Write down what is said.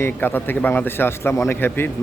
কাতার থেকে বাংলাদেশে আসলাম, অনেক হ্যাপি।